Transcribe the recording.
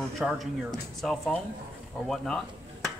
Charging your cell phone or whatnot.